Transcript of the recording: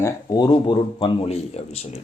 ஒரு பொருட்பன்மொழி அப்படின்னு சொல்லி.